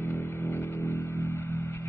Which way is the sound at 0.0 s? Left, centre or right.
Left.